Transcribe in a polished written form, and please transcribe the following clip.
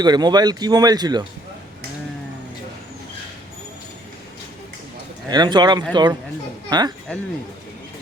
করে মোবাইল, কি মোবাইল ছিল? এরকম চড়া চড়। হ্যাঁ। এলবি।